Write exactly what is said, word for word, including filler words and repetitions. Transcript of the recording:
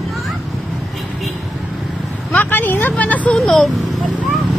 Ma, kanina pa nasunog.